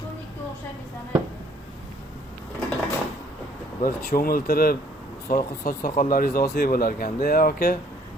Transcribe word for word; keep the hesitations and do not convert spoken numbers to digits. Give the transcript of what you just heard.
Cho'mlikka o'xshamaysan. Bir cho'miltirib soch soqollaringizni olsak bo'larkanda, aka.